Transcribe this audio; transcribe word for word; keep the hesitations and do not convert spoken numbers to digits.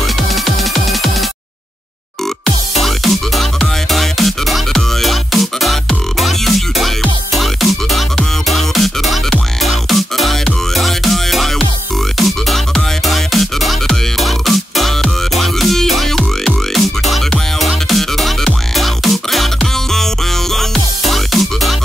(no speech)